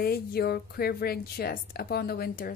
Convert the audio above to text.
Lay your quivering chest upon the winter.